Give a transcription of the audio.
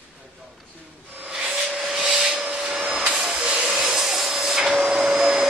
(no speech)